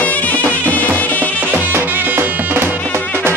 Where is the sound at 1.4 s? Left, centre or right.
Right.